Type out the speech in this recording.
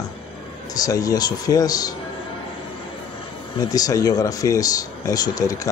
της Αγίας Σοφίας με τις αγιογραφίες εσωτερικά.